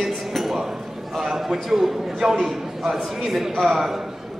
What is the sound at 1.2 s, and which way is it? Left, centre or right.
A man's voice, centre.